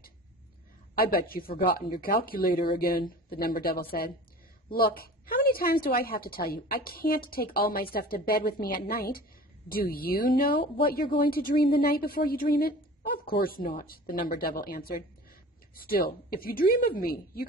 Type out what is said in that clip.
I bet you've forgotten your calculator again, the Number Devil said. Look, how many times do I have to tell you I can't take all my stuff to bed with me at night? Do you know what you're going to dream the night before you dream it? Of course not, the Number Devil answered. Still, if you dream of me, you